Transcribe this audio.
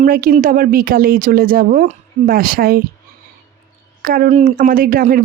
আমরা কিন্তু আবার বিকালেই চলে যাব বাসায়, কারণ আমাদের গ্রামের।